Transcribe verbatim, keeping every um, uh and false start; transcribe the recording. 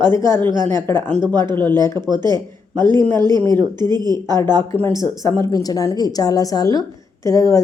అధికారులు కానీ అక్కడ అందుబాటులో లేకపోతే మళ్ళీ మళ్ళీ మీరు తిరిగి ఆ డాక్యుమెంట్స్ సమర్పించడానికి చాలాసార్లు తిరగ.